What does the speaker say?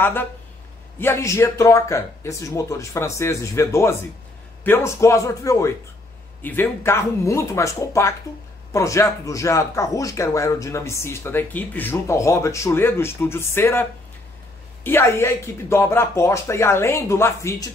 E a Ligier troca esses motores franceses V12 pelos Cosworth V8. E vem um carro muito mais compacto, projeto do Gerardo Carrouges, que era o aerodinamicista da equipe, junto ao Robert Choulet, do estúdio Cera. E aí a equipe dobra a aposta e, além do Laffite,